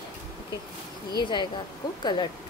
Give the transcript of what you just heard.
Okay, ये जाएगा आपको कलर।